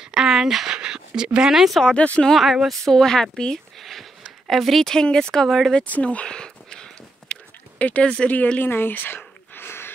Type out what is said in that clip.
And when I saw the snow, I was so happy. Everything is covered with snow. It is really nice.